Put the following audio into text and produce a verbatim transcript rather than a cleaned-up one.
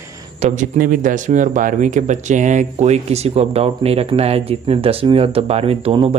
तो अब जितने भी दसवीं और बारहवीं के बच्चे हैं, कोई किसी को अब डाउट नहीं रखना है। जितने दसवीं और बारहवीं दोनों।